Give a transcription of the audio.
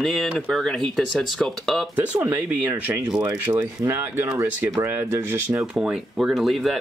In. We're going to heat this head sculpt up. This one may be interchangeable, actually. Not going to risk it, Brad. There's just no point. We're going to leave that.